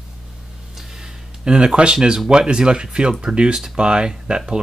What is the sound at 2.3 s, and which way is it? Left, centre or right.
Speech, right.